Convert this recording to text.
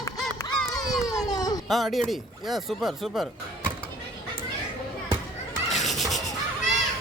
ആ, അടി അടി. Super super.